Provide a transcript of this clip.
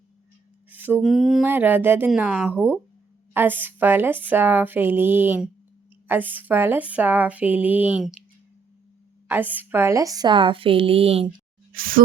சும்ம ரதத்நாஹு அஸ்ஃபல சாஃபிலீன், அஸ்ஃபல சாஃபிலீன், அஸ்ஃபல சாஃபிலீன்.